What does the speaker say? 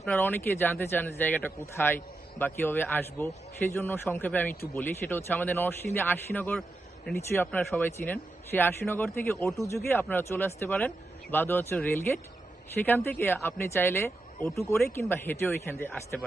আপনারা অনেকে জানতে চান যে জায়গাটা কোথায় বা কিভাবে আসবো, সেই জন্য সংক্ষেপে আমি একটু বলি। সেটা হচ্ছে আমাদের নরসিংদী আরশিনগর, নিশ্চয়ই আপনারা সবাই চিনেন। সেই আরশিনগর থেকে অটো যুগে আপনারা চলে আসতে পারেন বাদুয়াচর রেলগেট। সেখান থেকে আপনি চাইলে অটো করে কিংবা হেঁটেও এখান থেকে আসতে পারেন।